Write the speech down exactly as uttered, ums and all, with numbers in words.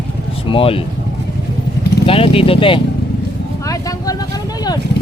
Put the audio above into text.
Small. Kano dito, te? Ay, tanggol makano yun.